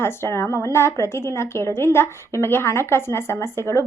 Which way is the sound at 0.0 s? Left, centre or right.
Left.